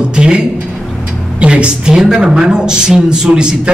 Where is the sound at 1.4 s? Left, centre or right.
Right.